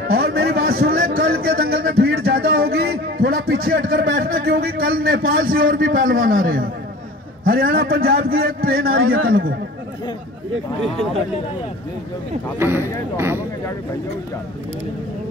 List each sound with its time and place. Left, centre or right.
0.1 s a sound: right
3.5 s a man's voice: right
8.9 s a man's voice: right
12.5 s speech: centre